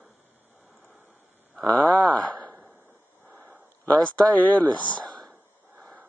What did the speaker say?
Ah, lá está eles.